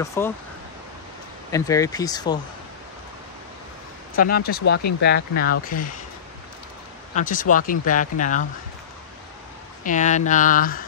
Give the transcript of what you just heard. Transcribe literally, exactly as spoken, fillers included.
Beautiful and very peaceful. So now I'm just walking back now, okay? I'm just walking back now. And uh,